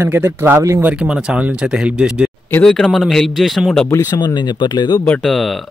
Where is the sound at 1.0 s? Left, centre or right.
Right.